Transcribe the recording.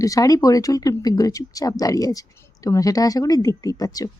শাড়ি পরে চুল ক্রিম্পিং করে চুপচাপ দাঁড়িয়ে আছে, তোমরা সেটা আশা করি দেখতেই পাচ্ছ।